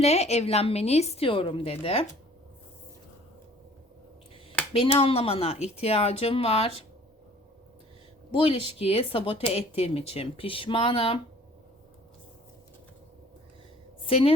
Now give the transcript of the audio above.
Evlenmeni istiyorum dedi. Beni anlamana ihtiyacım var. Bu ilişkiyi sabote ettiğim için pişmanım. Senin